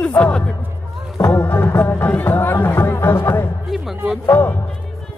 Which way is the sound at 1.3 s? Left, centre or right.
Left.